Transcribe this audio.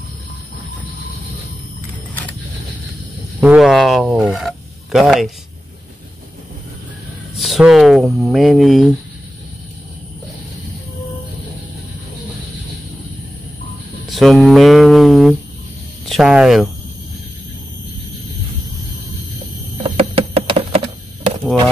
Wow, guys, so many, so many child. Wow.